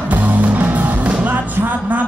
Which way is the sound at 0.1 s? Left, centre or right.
Right.